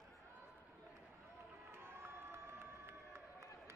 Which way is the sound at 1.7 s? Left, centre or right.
Right.